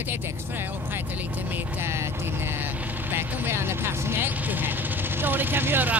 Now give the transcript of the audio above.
Det är dags för dig att prata lite med din vattenvärnande personal du här. Ja, det kan vi göra.